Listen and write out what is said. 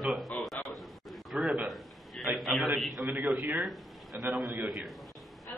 Oh, that was a really cool. Brib. I'm gonna go here, and then I'm gonna go here.